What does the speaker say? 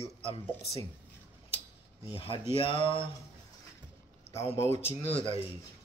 Unboxing. Ni hadiah Tahun Baru Cina dari.